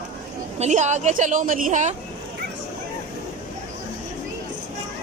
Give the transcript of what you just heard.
मलिहा आगे चलो मलिहा।